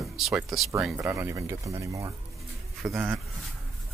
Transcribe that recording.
Swipe the spring, but I don't even get them anymore for that.